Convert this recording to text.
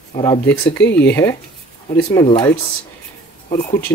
और आप देख सके ये है, और इसमें लाइट्स और कुछ।